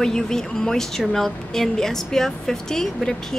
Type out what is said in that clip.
UV Moisture Milk in the SPF 50 with a